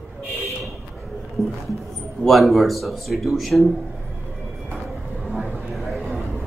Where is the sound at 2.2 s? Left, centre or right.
Centre.